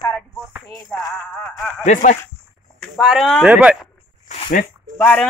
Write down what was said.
Cara de vocês, Vê se pai. Barão. Ei, pai. Vê. Barão.